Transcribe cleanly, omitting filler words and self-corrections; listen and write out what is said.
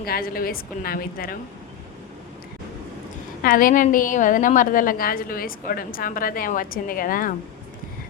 గాజులు వేసుకున్నాం ఇద్దరం. అదేనండి, వదిన మరదల గాజులు వేసుకోవడం సాంప్రదాయం వచ్చింది కదా.